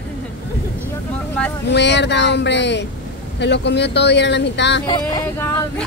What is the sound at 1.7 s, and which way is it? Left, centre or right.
Speech, left.